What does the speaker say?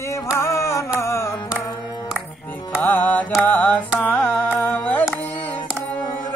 भला था, दिखा जा सांवली।